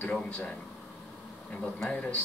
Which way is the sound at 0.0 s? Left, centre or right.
Centre.